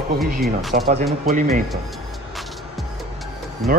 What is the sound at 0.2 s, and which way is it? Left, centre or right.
Speech, centre.